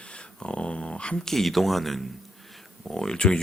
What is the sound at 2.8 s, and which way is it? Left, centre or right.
Speech, centre.